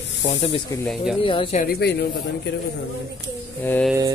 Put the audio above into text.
कौन से बिस्किट लेंगे? यार? शहरी भाई पता नहीं केड़े पसंद है।